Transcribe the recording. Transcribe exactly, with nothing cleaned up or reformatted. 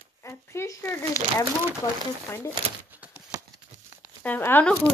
I'm pretty sure there's emerald, but I can't find it. Um, I don't know who.